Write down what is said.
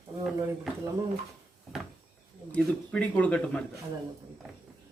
அப்படியே ஒன்று பிடிச்சிடலாமா? இது பிடி கொழுக்கட்டை மாதிரி தான். அதான்.